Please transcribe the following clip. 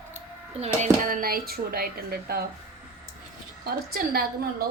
നമ്മുടെ എണ്ണ നന്നായി ചൂടായിട്ടുണ്ട് കേട്ടോ. കുറച്ചുണ്ടാക്കണുള്ളൂ.